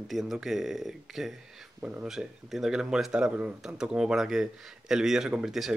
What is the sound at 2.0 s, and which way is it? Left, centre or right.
Speech, centre.